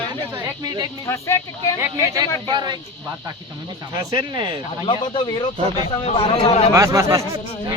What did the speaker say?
એક મિનિટ, એક મિનિટ. થશે કે કેમ? એક મિનિટ, એક ઉભા રહો, એક વાત આખી તમે બી સાંભળો. થશે ને. આટલો બધો વિરોધ થતો તમે વારંવાર. બસ બસ બસ.